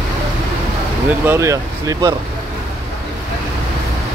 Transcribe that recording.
Unit baru ya, sleeper.